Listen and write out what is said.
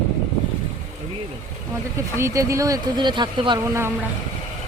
আমাদেরকে ফ্রিতে দিলেও এত দূরে থাকতে পারবো না আমরা।